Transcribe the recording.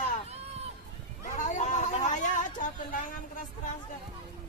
Bahaya, bahaya, bahaya, tendangan keras-keras dah.